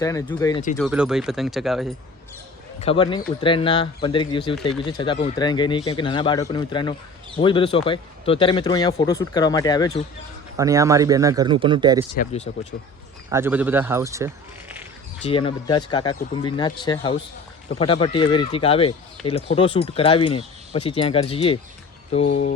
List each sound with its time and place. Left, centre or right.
0.0 s a man's voice: centre
0.8 s speech: centre
2.8 s a man's voice: centre
10.6 s speech: centre
12.1 s speech: left
13.3 s speech: centre
15.2 s a man's voice: centre